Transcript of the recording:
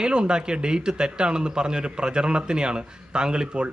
ഉണ്ടാക്കിയ ഡേറ്റ് തെറ്റാണെന്ന് പറഞ്ഞൊരു പ്രചരണത്തിനെയാണ് താങ്കളിപ്പോൾ.